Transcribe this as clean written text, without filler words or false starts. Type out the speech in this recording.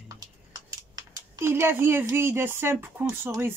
E levem a vida sempre com um sorriso.